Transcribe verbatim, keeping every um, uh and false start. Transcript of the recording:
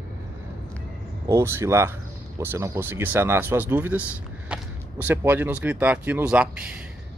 Ou se lá você não conseguir sanar suas dúvidas, você pode nos gritar aqui no Zap.